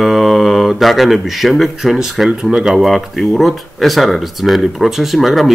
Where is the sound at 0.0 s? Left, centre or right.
Centre.